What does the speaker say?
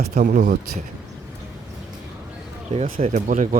রাস্তা মনে হচ্ছে, ঠিক আছে? এটা মনে।